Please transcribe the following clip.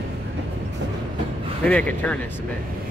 Maybe I could turn this a bit.